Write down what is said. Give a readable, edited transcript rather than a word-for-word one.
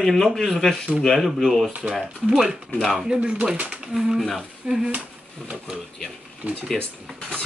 Немного извращу, я люблю острое. Боль. Да. Любишь боль? Угу. Да. Угу. Вот такой вот я. Интересный.